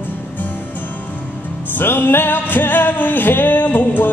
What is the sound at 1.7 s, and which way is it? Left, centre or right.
Music, left.